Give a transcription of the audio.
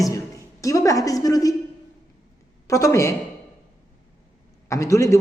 বিরোধী। কিভাবে হাদিস বিরোধী? প্রথমে আমি দলিল দেব।